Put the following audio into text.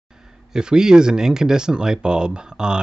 If we use an incandescent light bulb on